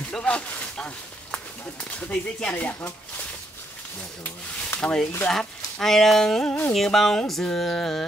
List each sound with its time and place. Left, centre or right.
0.1 s speech: centre
1.9 s speech: left
4.2 s speech: left
5.3 s speech: centre
6.7 s music: centre